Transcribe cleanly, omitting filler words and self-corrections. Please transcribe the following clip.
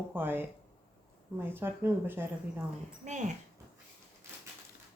ข่อย ไม่ช็อตยุ่งไปใส่ละพี่น้อง แม่